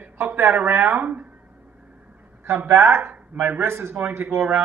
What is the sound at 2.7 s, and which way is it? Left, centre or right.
A man's voice, right.